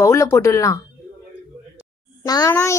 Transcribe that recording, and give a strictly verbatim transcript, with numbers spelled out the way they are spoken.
பவுல்ல போட்டுடலாம். நானும்.